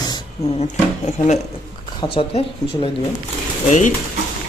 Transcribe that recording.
এখানে খাঁচাতে ঝুলাই দিবেন। এই।